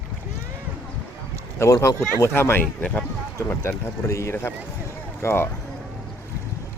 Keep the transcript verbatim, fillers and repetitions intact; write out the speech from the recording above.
ตำบลคลองขุดอำเภอท่าใหม่นะครับ จังหวัดจันทบุรีนะครับ ก็